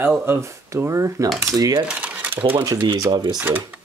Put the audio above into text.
Door? No, so you get a whole bunch of these, obviously.